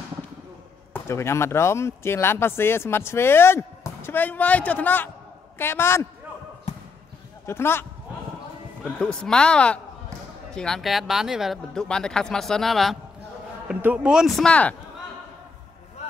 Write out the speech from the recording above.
ចូលកញ្ញាម៉ាត់រំជាងឡានប៉ាសៀស្មាត់ឆ្វេងឆ្វេងវៃចុះថ្នាក់កែបានចុះថ្នាក់បន្ទុស្មើបាទជាងឡានកែអត់បានទេបាទបន្ទុបានតែខាងស្មាត់សិនណាបាទបន្ទុ4ស្មើ។